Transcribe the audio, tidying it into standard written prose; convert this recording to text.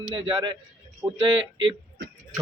ને જ્યારે પોતે એક.